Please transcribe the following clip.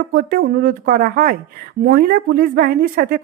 করতে অনুরোধ করা হয়। মহিলা পুলিশ বাহিনীর সাথে।